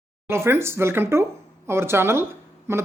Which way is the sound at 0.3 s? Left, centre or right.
Right.